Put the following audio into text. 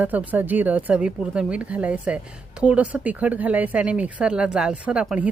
चमचा जिरं, चवीपुरतं मीठ घालायचं आहे, थोडंसं तिखट घालायचं आहे आणि मिक्सरला जाडसर आपण ही.